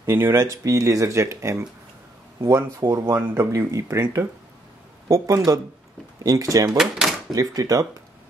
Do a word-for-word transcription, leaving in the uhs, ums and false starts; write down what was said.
In your H P LaserJet M one four one W E printer, open the ink chamber, lift it up.